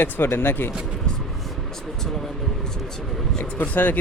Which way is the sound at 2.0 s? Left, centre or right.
Centre.